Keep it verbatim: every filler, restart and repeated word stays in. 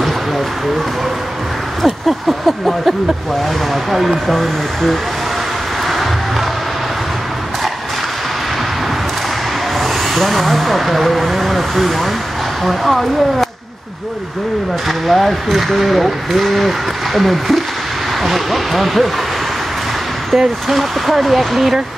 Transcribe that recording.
Just 'cause I was pissed. You know, I threw the flag. I'm like, oh, you're done. That's it. But I know I felt that way when they went up three one. I'm like, oh, yeah, I can just enjoy the game. I can relax a little bit, have a beer. And then I'm like, well, I'm pissed. They had to turn up the cardiac meter.